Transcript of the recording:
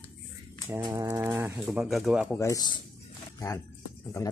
Kaya gagawa ako guys. Yan. Ang gawin.